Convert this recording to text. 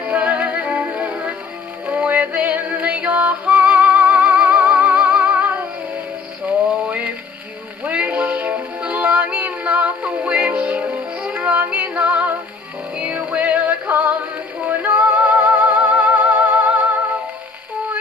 Within your heart. So if you wish long enough, wish strong enough, you will come to know.